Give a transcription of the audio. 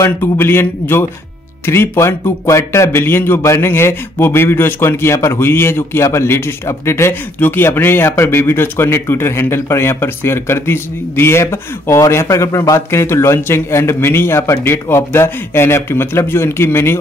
2 billion जो 3.2 quarter billion जो burning है वो बेबी डोजकॉइन की यहाँ पर हुई है, जो कि यहाँ पर लेटेस्ट अपडेट है, जो कि अपने यहाँ पर बेबी डोजकॉइन ने ट्विटर हैंडल पर यहाँ पर शेयर कर दी है। और यहाँ पर अगर अपन बात करें तो launching and mini यहाँ पर date of the NFT, मतलब जो इनकी मिनी।